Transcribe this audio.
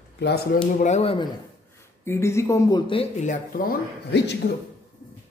Class 11 में पढ़ाया हुआ है मैंने। EDG को हम बोलते हैं electron rich group.